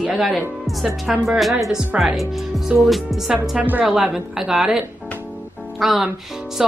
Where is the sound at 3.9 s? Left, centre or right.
Centre.